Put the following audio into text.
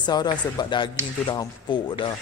Risau dah sebab daging tu dah empuk dah.